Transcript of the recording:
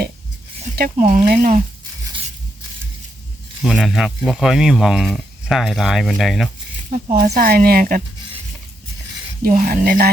จักหมองแน่เนาะ มื้อนั้นหักบ่ค่อยมีหม่องทรายหลายปานใดเนาะ มาพอทรายเนี่ยก็อยู่หันได้หลาย